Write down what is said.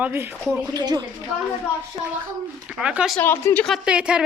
Abi korkutucu. Buradan da bir aşağı bakalım. Arkadaşlar 6. katta yeter.